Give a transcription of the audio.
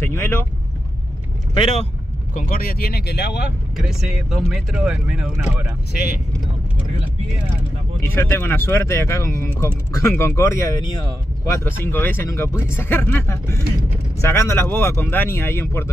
Señuelo. Pero Concordia tiene que el agua crece 2 metros en menos de una hora. Sí. Nos corrió las piedras, nos tapó todo. Y yo tengo una suerte acá con Concordia, he venido 4 o 5 veces, nunca pude sacar nada. Sacando las bobas con Dani ahí en Puerto